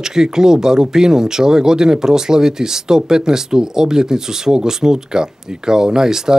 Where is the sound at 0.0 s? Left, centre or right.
Right.